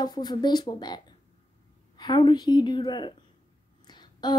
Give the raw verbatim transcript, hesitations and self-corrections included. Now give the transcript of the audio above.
With a baseball bat. How did he do that?